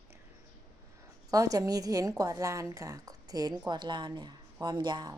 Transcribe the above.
ก็จะมีเถนกวาดลานค่ะ เถนกวาดลานเนี่ยความยาว